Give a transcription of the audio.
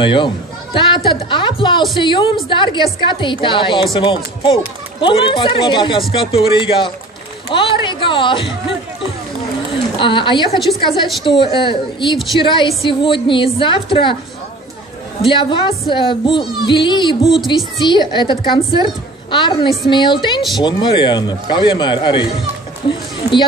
Jums. Tātad aplausi jums, dārgie skatītāji! Un aplausi mums! Ho! Kur ir pati labākā skatuve Rīgā? Origo! А я хочу сказать, что и вчера, и сегодня, и завтра для вас вели и будут вести этот концерт Арни Смелтиньш. Un Marianna, kā vienmēr arī. Я